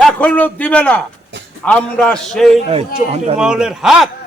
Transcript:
এখনো দিবে না। আমরা সেই কুচক্রী মহলের হাত।